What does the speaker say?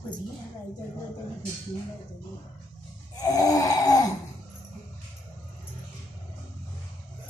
Khusi gay ta, ta, khusi gay ta.